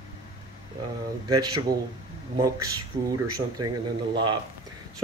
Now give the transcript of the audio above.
Vegetable monk's food or something, and then the larb.